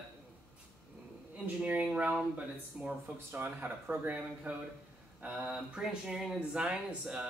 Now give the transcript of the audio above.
engineering realm, but it's more focused on how to program and code. Pre-engineering and design is